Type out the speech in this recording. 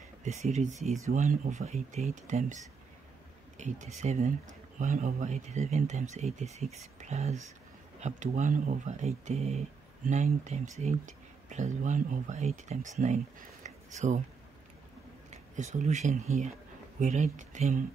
The series is 1 over 88 times 87, 1 over 87 times 86 plus up to 1 over 89 times 8 plus 1 over 8 times 9. So the solution here, we write them.